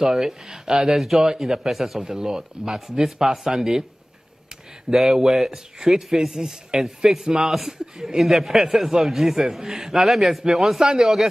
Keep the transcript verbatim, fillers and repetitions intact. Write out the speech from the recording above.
Sorry, uh, there's joy in the presence of the Lord. But this past Sunday, there were straight faces and fake smiles in the presence of Jesus. Now, let me explain. On Sunday, August